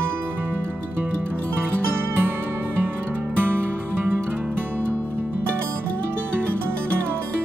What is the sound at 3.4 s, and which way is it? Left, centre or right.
Music, right.